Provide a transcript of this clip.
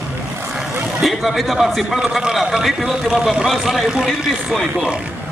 E também está participando do campeonato. Também piloto de motocross, olha aí, Murilo Biscoito.